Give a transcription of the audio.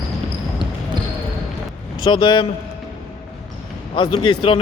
Przodem, a z drugiej strony.